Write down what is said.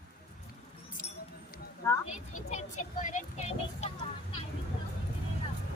हा?